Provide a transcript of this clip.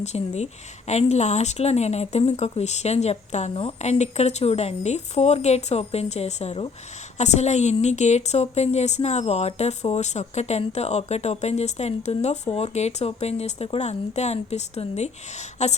And లాస్ట్లో నేనైతే మీకు ఒక విషయం చెప్తాను. అండ్ ఇక్కడ చూడండి, 4 గేట్స్ ఓపెన్ చేశారు. అసలు ఎన్ని గేట్స్ ఓపెన్ చేసినా ఆ వాటర్ ఫోర్స్ ఒకటి ఓపెన్ చేస్తే ఎంత ఉందో 4 గేట్స్ ఓపెన్ చేస్తే కూడా అంతే అనిపిస్తుంది. అసలు.